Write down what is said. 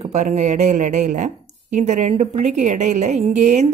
பாருங்கள், இடையில இடையில இந்த ரெண்டு புள்ளிக்கு இடையில இங்கேருந்து.